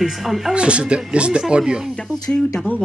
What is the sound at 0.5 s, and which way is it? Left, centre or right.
Speech, right.